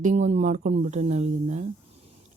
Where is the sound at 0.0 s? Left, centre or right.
Right.